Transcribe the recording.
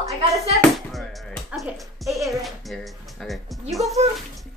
I got a 7. All right, all right. Okay, 8, 8, right? Yeah, okay. You go first.